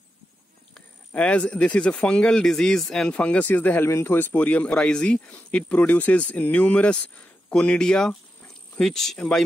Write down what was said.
As this is a fungal disease and fungus is the Helminthosporium oryzae, it produces numerous conidia which by